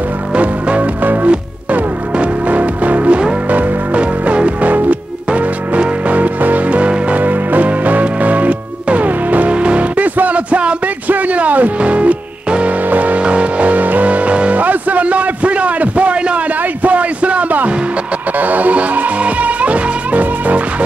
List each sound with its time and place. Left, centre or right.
0.3 s music: right
9.5 s music: right
11.1 s music: right
13.2 s music: right
14.6 s a sound: right
18.4 s music: right